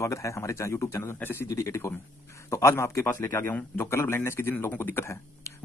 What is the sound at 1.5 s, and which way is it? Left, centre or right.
A man's voice, left.